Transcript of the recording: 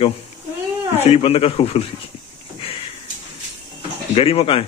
क्यों? इसलिए बंद करो बोल रही। गरिमा कहाँ है?